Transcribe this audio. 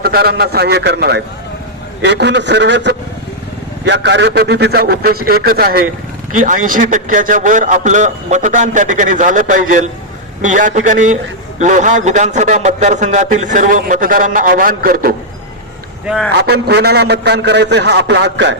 मतदारांना सहाय्य करणार आहेत. एकूण सर्वच या कार्यपद्धतीचा उद्देश एकच आहे की 80 टक्क्याच्या वर आपलं मतदान त्या ठिकाणी झालं पाहिजे. मी या ठिकाणी लोहा विधानसभा मतदारसंघातील सर्व मतदारांना आवाहन करतो, आपण कोणाला मतदान करायचं हा आपला हक्क आहे.